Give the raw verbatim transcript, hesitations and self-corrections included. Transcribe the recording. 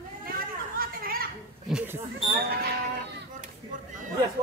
Lewat itu.